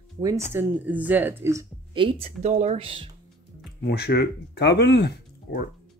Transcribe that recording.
Winston Z is $8. Monsieur Cable or